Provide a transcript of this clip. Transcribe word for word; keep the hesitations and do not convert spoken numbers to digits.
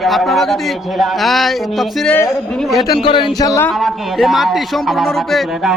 আপনারা যদি তাফসিরে অ্যাটেন্ড করেন ইনশাল্লাহ এই মাঠটি সম্পূর্ণরূপে।